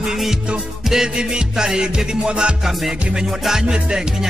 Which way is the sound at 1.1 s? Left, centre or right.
Centre.